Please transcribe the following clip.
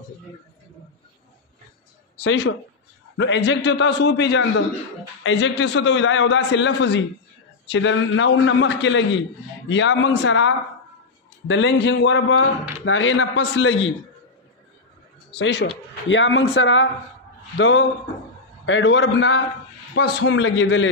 صحیح شو؟ نو adjective تاسو پیژاند. Adjective څه ته وایي؟ دا یو داسې لفظ چې د noun نه مخکې لګي یا موږ سره د linking verb د هغې نه پس لګي. صحیح شو؟ یا موږ سره د adverb نه پس هم لګېدلی.